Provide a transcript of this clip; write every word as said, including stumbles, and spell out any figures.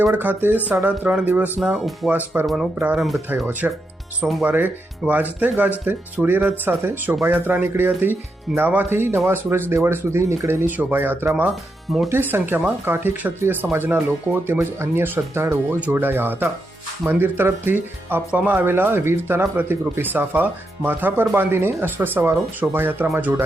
દેવળ ખાતે સાડા ત્રણ દિવસના ઉપવાસ પર્વનો પ્રારંભ થયો છે. સોમવારે વાજતે ગાજતે સૂર્યરથ સાથે શોભાયાત્રા નીકળી હતી. નાવાથી નવા સૂરજ દેવળ સુધી નીકળેલી શોભાયાત્રામાં મોટી સંખ્યામાં કાઠી ક્ષત્રિય સમાજના લોકો તેમજ અન્ય શ્રદ્ધાળુઓ જોડાયા હતા. મંદિર તરફથી આપવામાં આવેલા વીરતાના પ્રતિકરૂપી સાફા માથા પર બાંધીને અશ્વસવારો શોભાયાત્રામાં જોડાયા.